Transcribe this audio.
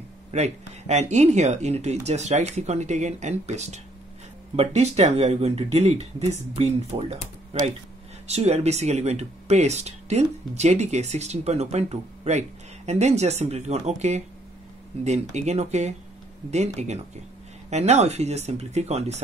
Right? And in here you need to just right click on it again and paste. But this time we are going to delete this bin folder, right? So you are basically going to paste till JDK 16.0.2, right? And then just simply click on OK, then again OK, then again OK. And now if you just simply click on this